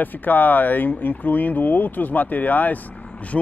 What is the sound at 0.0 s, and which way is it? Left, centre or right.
Speech, left.